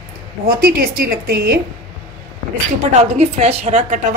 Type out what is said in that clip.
बहुत ही टेस्टी लगते हैं ये। और इसके ऊपर डाल दूंगी फ्रेश हरा कटा हुआ।